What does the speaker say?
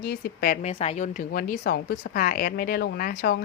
28 เมษายนถึงวันที่ 2 พฤษภาแอดไม่ได้ลงหน้าช่อง